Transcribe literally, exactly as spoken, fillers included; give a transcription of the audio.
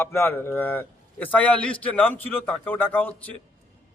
আপনার এসআইআর লিস্টে নাম ছিল, তাকেও ডাকা হচ্ছে।